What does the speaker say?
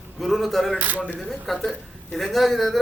ಗುರುನು ತಲೆಯಲ್ಲಿ ಇಟ್ಕೊಂಡಿದ್ದೀವಿ. ಕತೆ ಇದು ಹೆಂಗಾಗಿದೆ ಅಂದರೆ.